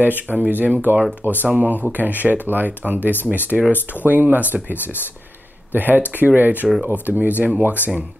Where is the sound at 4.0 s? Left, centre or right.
Right.